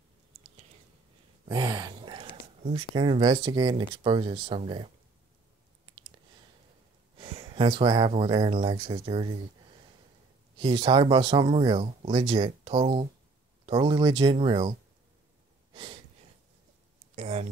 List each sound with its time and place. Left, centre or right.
1.5 s speech: centre
5.9 s clicking: right
7.2 s speech: right
15.7 s a sound: right